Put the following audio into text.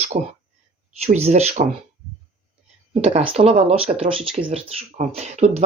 Чуть з вершком. Ну, така столова ложка трошечки з вершком. Тут 2